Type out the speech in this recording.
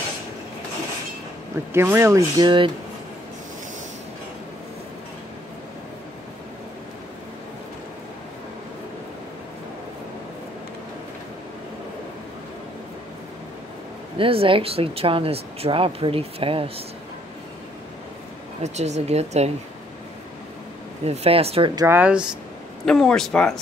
Looking really good. This is actually trying to dry pretty fast, which is a good thing. The faster it dries, the more spots.